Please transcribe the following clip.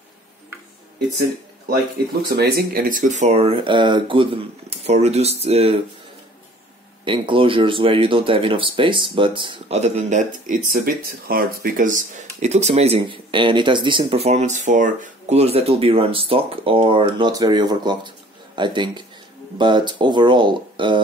It looks amazing and it's good for reduced enclosures where you don't have enough space, but other than that it's a bit hard because it looks amazing and it has decent performance for coolers that will be run stock or not very overclocked, I think. But overall,